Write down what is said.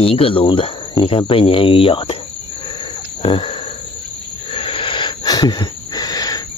一个笼子，你看被鲶鱼咬的，嗯。